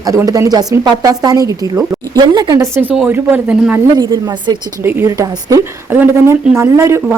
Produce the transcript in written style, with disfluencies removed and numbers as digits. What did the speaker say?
അതുകൊണ്ട് തന്നെ ജാസ്മിൻ 10ാം സ്ഥാനേ കിട്ടിയുള്ളൂ. എല്ലാ കണ്ടസ്റ്റൻസും ഒരുപോലെ തന്നെ നല്ല രീതിയിൽ മത്സരിച്ചിട്ടുണ്ട് ഈ ഒരു ടാസ്കിൽ. അതുകൊണ്ട് തന്നെ നല്ലൊരു